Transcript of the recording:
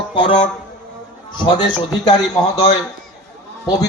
করণ স্বদেশ অধিকারী মহোদয়।